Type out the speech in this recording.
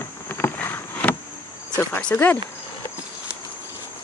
So far, so good.